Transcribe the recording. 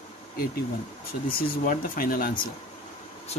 81. So this is what the final answer. So